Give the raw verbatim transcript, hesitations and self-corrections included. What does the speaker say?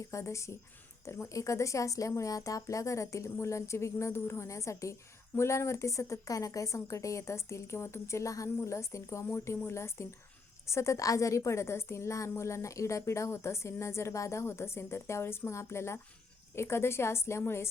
एकादशी. तर मग एकादशी असल्यामुळे आता आपल्या घरातील मुलांचे विघ्न दूर होण्यासाठी, मुलांवरती सतत काही ना काही संकटे येत असतील किंवा तुमचे लहान मुलं असतील किंवा मोठी मुलं असतील, सतत आजारी पडत असतील, लहान मुलांना इडापिडा होत असेल, नजरबाधा होत असेल, तर त्यावेळेस मग आपल्याला एकादशी असल्यामुळे.